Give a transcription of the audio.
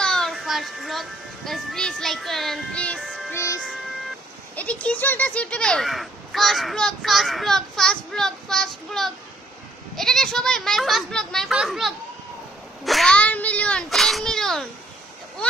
Our first vlog. Guys, please like করেন, please please. এটা কি চলতেছে ইউটিউবে? First vlog, first vlog, first vlog, first vlog. এটা সবাই my first vlog, my first vlog. 1 million, 10 million.